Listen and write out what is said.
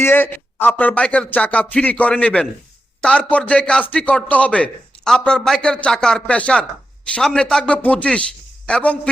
দিয়ে আপনার বাইকের চাকা ফ্রি করে নেবেন। তারপর যে কাজটি করতে হবে, আপনার বাইকের চাকার প্রেশার সামনে থাকবে 25 এবং